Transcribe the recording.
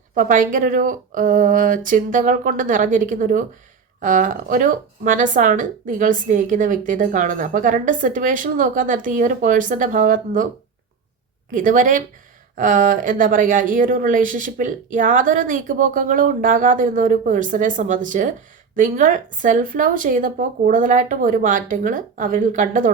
അപ്പോൾ ഭയങ്കര ഒരു ചിന്തകൾ കൊണ്ട് നിറഞ്ഞിരിക്കുന്നൊരു മനസ്സാണ് നിങ്ങൾ സ്നേഹിക്കുന്ന വ്യക്തിയെ കാണുന്നത്. അപ്പോൾ കറണ്ട് സിറ്റുവേഷൻ നോക്കാൻ നേരത്തെ ഈ ഒരു പേഴ്സന്റെ ഭാഗത്തു നിന്നും ഇതുവരെ എന്താ പറയുക, ഈ ഒരു റിലേഷൻഷിപ്പിൽ യാതൊരു നീക്കുപോക്കങ്ങളും ഉണ്ടാകാതിരുന്ന ഒരു പേഴ്സണെ സംബന്ധിച്ച് നിങ്ങൾ സെൽഫ് ലവ് ചെയ്തപ്പോൾ കൂടുതലായിട്ടും ഒരു മാറ്റങ്ങൾ അവരിൽ കണ്ടു.